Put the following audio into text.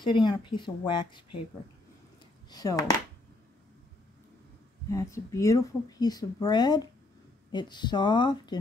Sitting on a piece of wax paper. So that's a beautiful piece of bread. It's soft.